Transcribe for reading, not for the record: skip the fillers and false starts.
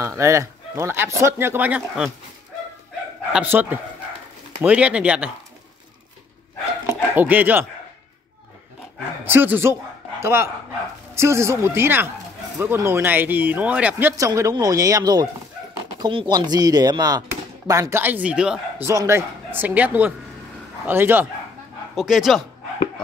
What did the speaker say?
Đây này, nó là áp suất nhá các bác nhá. Áp suất này. Mới đét này, đẹp này. Ok chưa? Chưa sử dụng các bạn, chưa sử dụng một tí nào. Với con nồi này thì nó đẹp nhất trong cái đống nồi nhà em rồi, không còn gì để mà bàn cãi gì nữa. Gioăng đây, xanh đét luôn. Các thấy chưa? Ok chưa?